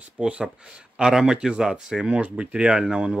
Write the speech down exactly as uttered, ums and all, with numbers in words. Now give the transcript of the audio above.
Способ ароматизации. Может быть, реально он